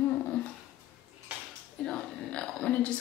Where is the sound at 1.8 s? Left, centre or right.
Centre.